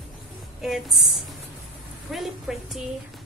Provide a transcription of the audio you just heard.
It's really pretty.